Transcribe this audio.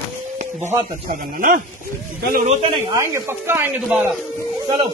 बहुत अच्छा करना ना। चलो रोते नहीं, आएंगे पक्का आएंगे दोबारा। चलो।